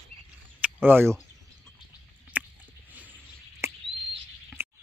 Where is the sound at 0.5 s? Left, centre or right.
Centre.